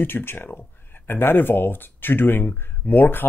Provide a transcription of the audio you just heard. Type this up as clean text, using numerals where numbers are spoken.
YouTube channel. And that evolved to doing more